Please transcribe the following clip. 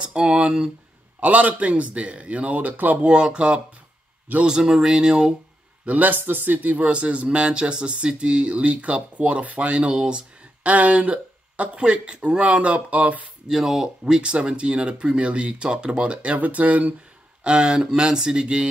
On a lot of things there, you know, the Club World Cup, Jose Mourinho, the Leicester City versus Manchester City League Cup quarterfinals, and a quick roundup of, you know, week 17 of the Premier League, talking about the Everton and Man City game.